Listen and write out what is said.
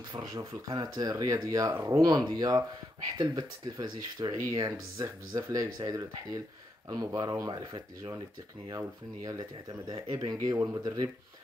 نتفرجوا في القناة الرياضية الروانديه، وحتى البث التلفزي شفتو عيان بزاف بزاف، لا يساعد على تحليل المباراة ومعرفة الجوانب التقنية والفنية التي اعتمدها إيبنجي والمدرب.